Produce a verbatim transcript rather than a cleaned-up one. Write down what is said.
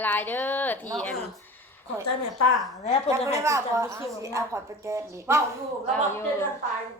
ลายๆเด้อที่อัน ขอบใจแม่ป้าและเพิ่น จะ จะให้ ไม่ได้ว่าบ่ ใจไม่คิว เอาสิเอาข่อยไปแก้นี่ เว้าอยู่แล้วว่าเดือนปลาย.